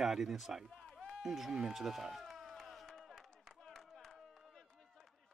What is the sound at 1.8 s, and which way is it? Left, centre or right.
Speech, centre.